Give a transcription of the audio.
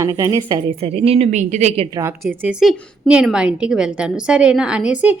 అనగానే సరే సరే నిన్ను మీ ఇంటి దగ్గర డ్రాప్ చేసేసి నేను మా ఇంటికి వెళ్తాను సరేనా అనేసి.